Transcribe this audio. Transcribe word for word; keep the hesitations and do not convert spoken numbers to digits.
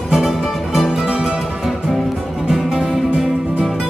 (no speech)